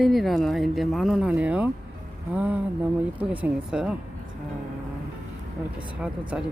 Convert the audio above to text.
이라는 아이인데 10,000원 하네요. 아, 너무 이쁘게 생겼어요. 자, 이렇게 4도짜리.